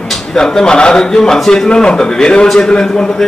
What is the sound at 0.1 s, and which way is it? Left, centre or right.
A man's voice, centre.